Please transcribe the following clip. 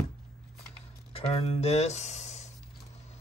Turn this.